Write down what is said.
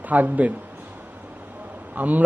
থাকবেন। আমরা।